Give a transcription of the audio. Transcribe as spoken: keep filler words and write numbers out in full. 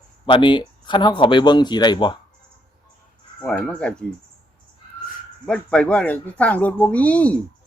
บัดนี้คันเฮาเข้าไปเบิ่งสิได้บ่ โอ้ยมันก็สิ มันไปว่าอะไรทางรถบ่มี